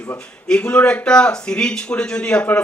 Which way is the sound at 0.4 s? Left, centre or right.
Centre.